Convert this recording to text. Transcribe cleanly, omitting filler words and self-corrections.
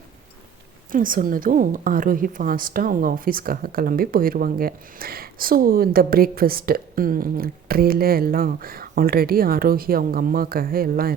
சொன்னதும் ஆரோஹி ஃபாஸ்ட்டாக அவங்க ஆஃபீஸ்க்காக கிளம்பி போயிடுவாங்க. ஸோ இந்த பிரேக்ஃபாஸ்ட்டு ட்ரேல எல்லாம் ஆல்ரெடி ஆரோஹி அவங்க அம்மாவுக்காக எல்லாம்.